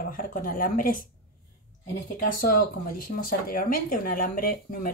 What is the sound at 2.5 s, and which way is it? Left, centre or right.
A woman's voice, left.